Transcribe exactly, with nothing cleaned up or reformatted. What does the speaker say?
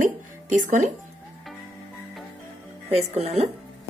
తీసుకొని వేసుకున్నాను.